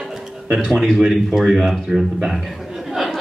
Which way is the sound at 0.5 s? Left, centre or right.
Centre.